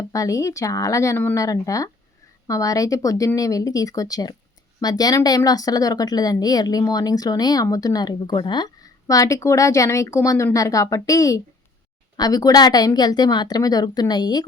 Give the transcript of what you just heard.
చెప్పాలి. చాలా జనం ఉన్నారంట. మా వారైతే పొద్దున్నే వెళ్ళి తీసుకొచ్చారు. మధ్యాహ్నం టైంలో అస్సలు దొరకట్లేదండి. ఎర్లీ మార్నింగ్స్లోనే అమ్ముతున్నారు ఇవి కూడా. వాటికి కూడా జనం ఎక్కువ మంది ఉంటున్నారు కాబట్టి అవి కూడా ఆ టైంకి వెళ్తే మాత్రమే దొరుకుతున్నాయి.